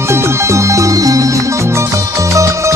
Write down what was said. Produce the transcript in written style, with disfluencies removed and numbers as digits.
(no speech)